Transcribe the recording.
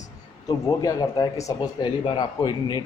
तो वो क्या करता है कि सपोज पहली बार आपको नेट।